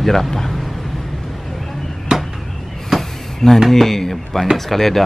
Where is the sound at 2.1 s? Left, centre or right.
Centre.